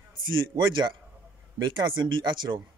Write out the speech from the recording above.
Tie, w'agya, mereka asɛm bi akyerɛ wo.